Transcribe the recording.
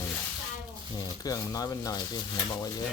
นี่เครื่องมันน้อยไปหน่อยสิไหนบอกว่าเยอะ